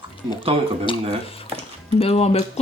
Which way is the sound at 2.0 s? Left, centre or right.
Left.